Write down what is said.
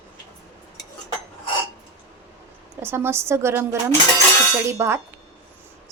असा मस्त गरम गरम खिचडी भात.